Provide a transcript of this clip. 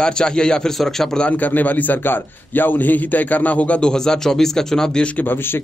चाहिए या फिर सुरक्षा प्रदान करने वाली सरकार, या उन्हें ही तय करना होगा। 2024 का चुनाव देश के भविष्य।